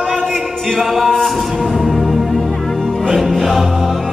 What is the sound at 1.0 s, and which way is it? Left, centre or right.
Music, centre.